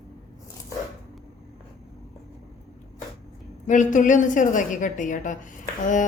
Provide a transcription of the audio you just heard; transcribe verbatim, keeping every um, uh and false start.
വെളുത്തുള്ളി ഒന്ന് ചെറുതാക്കി കട്ട് ചെയ്യാം കേട്ടോ. അത്.